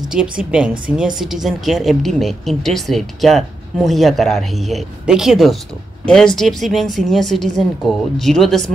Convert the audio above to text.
HDFC bank senior citizen care FD में interest rate क्या मुहैया करा रही है। देखिए दोस्तों, HDFC bank senior citizen को 0.